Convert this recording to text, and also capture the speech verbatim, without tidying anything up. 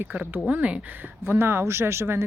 Кордони, вона вже живе не.